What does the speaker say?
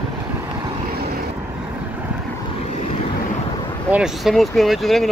Ono što sam uspio u međuvremenu.